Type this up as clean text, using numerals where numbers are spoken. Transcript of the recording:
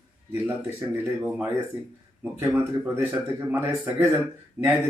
जिल्हाध्यक्ष निलेश भाऊ माळी असतील, मुख्यमंत्री, प्रदेशाध्यक्ष, मला हे सगळेजण न्याय.